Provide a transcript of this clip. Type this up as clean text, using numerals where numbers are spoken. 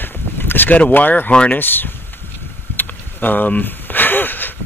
It's got a wire harness.